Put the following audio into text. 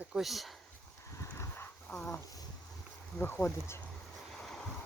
Так ось виходить.